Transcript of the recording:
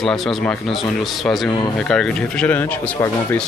Lá são as máquinas onde vocês fazem a recarga de refrigerante, você paga uma vez.